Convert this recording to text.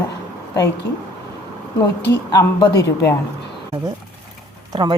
തൈക്ക് 150 രൂപയാണ്. അത് ഇത്ര.